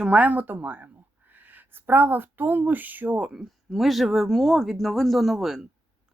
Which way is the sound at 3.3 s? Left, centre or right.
Centre.